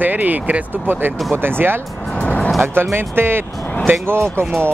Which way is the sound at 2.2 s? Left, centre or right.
Left.